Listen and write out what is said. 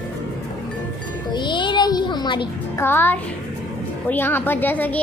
तो ये रही हमारी कार। और यहाँ पर जैसा कि